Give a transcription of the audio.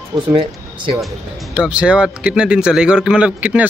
उसमें सेवा देते हैं। तो अब सेवा कितने दिन चलेगी और मतलब कितने